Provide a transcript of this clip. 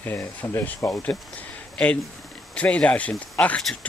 Van de Scoten. En 2008,